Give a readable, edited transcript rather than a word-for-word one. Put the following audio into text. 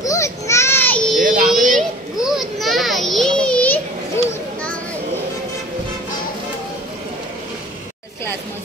Good night. Good night. Good night. Class.